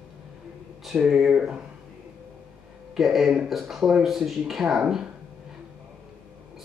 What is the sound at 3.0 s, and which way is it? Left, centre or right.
Speech, centre.